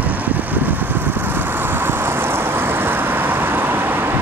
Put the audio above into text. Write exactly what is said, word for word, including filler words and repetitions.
(no speech)